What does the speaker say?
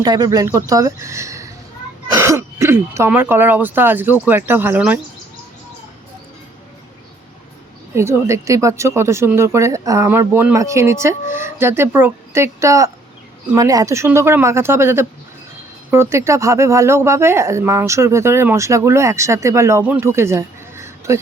টাইপের ব্লেন্ড করতে হবে। তো আমার গলার অবস্থা আজকেও খুব একটা ভালো নয়। এই যে দেখতেই পাচ্ছ কত সুন্দর করে আমার বোন মাখিয়ে নিচ্ছে, যাতে প্রত্যেকটা মানে এত সুন্দর করে মাখাতে হবে যাতে প্রত্যেকটা ভাবে ভালোভাবে মাংসর ভেতরে মশলাগুলো একসাথে বা লবণ ঢুকে যায়। তো।